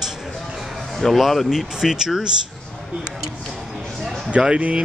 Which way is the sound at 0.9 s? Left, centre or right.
Centre.